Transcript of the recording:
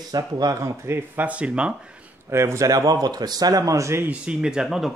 Ça pourra rentrer facilement. Vous allez avoir votre salle à manger ici immédiatement. Donc,